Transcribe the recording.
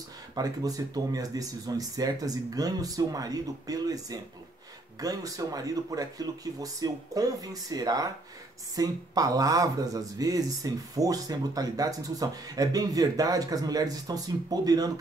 Para que você tome as decisões certas e ganhe o seu marido pelo exemplo. Ganhe o seu marido por aquilo que você o convencerá, sem palavras às vezes, sem força, sem brutalidade, sem discussão. É bem verdade que as mulheres estão se empoderando.